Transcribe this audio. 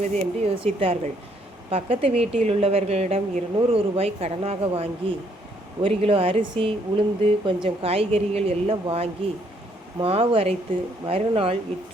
என்று யோசித்தார்கள். பக்கத்து வீட்டில் உள்ளவர்களிடம் 200 ரூபாய் கடனாக வாங்கி 1 கிலோ அரிசி, உளுந்து, கொஞ்சம் காய்கறிகள் எல்லாம் வாங்கி மாவு அரைத்து மறுநாள்.